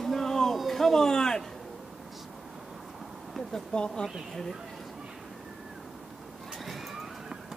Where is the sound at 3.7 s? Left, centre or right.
Centre.